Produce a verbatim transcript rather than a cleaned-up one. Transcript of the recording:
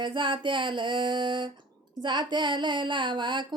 जात्याल जात्याल लावा.